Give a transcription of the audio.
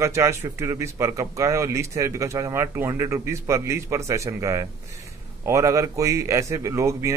का charge 50 rupees पर cup का है और लीच थेरेपी का चार्ज हमारा 200 रुपीज़ पर लीच पर सेशन का है। और अगर कोई ऐसे लोग भी हैं।